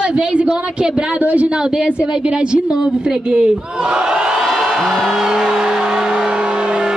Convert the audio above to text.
Vez, igual na quebrada, hoje na aldeia você vai virar de novo, freguês.